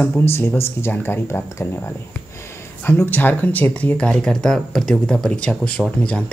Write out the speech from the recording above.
संपूर्ण सिलेबस की जानकारी प्राप्त करने वाले हैं। हम लोग झारखंड क्षेत्रीय कार्यकर्ता प्रतियोगिता परीक्षा को शॉर्ट में जानते।